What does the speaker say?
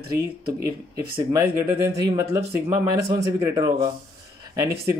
3, तो if sigma is greater than 3 मतलब sigma -1 से भी ग्रेटर होगा, and if